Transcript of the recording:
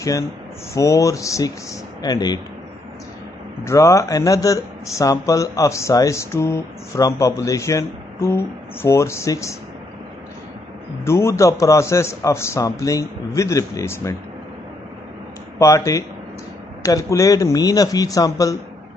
4, 6 and 8. Draw another sample of size 2 from population 2, 4, 6. Do the process of sampling with replacement. Part A. Calculate mean of each sample.